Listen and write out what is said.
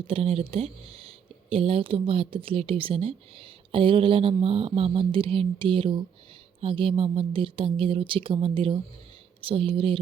ಥರನೇ ಇರುತ್ತೆ. ಎಲ್ಲರೂ ತುಂಬ ಹತ್ತಿರದ ರಿಲೇಟಿವ್ಸೇ. ಅಲ್ಲಿರೋರೆಲ್ಲ ನಮ್ಮ ಮಾಮಂದಿರ ಹೆಂಡತಿಯರು, ಹಾಗೆ ಮಾಮಂದಿರು ತಂಗಿದಿರು, ಚಿಕ್ಕಮ್ಮಂದಿರು. ಸೊ ಇವರೇ.